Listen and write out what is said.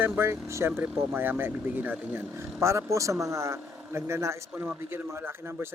December, syempre po maya-maya bibigyan natin yan. Para po sa mga nagnanais po na mabigyan ng mga lucky numbers.